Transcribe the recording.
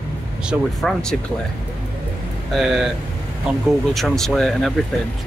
So we frantically, on Google Translate and everything,